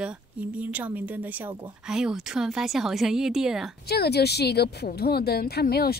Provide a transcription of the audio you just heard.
迎宾照明灯的效果。哎呦，突然发现好像夜店啊！这个就是一个普通的灯，它没有什。